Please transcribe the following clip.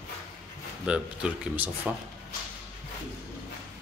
باب تركي مصفح.